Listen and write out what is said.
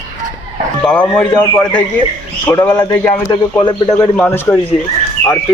বাবা মরে যাওয়ার পরে থেকে ছোটবেলা থেকে আমি তোকে কোলে পিঠা করে মানুষ করেছি, আর তুই।